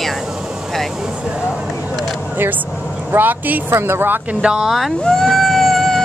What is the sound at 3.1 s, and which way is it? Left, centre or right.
Speech, right.